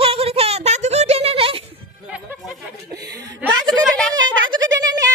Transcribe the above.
করে খা, দাদুকে টেনে নে, দাদুকে টেনে নে, দাদুকে টেনে নে।